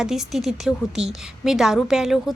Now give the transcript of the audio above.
आधीच ती तिथे होती. मी दारू प्यायलो होतो.